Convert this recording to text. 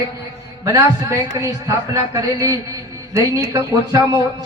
બનાસ બેંકની સ્થાપના કરેલી. દૈનિક ઓછામાં